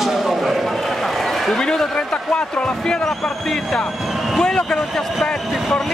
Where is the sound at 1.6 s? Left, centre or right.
Centre.